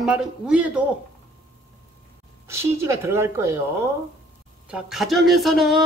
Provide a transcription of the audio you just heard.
위에도 치즈가 들어갈 거예요. 자, 가정에서는.